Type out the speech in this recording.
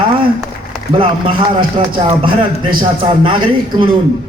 मला महाराष्ट्राच्या, भारत देशाचा नागरिक म्हणून.